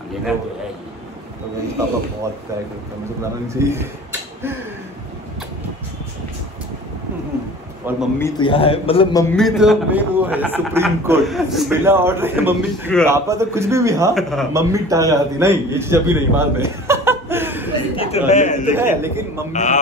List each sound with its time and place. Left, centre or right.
3.4 s a man's voice: centre
7.8 s speech: centre
8.2 s a man's voice: centre
14.1 s a man's voice: centre
14.5 s a man's voice: centre
17.9 s a man's voice: left
18.8 s a man's voice: centre
19.5 s a man's voice: left